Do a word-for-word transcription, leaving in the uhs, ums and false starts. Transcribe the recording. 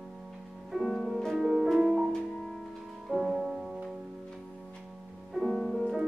(no speech)